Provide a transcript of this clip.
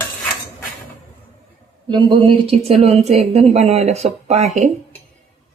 लिंबू मिरचीचं लोणचं एकदम बनवायला सोपं आहे.